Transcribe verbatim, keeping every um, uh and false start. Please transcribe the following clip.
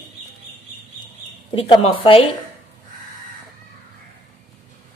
three comma five.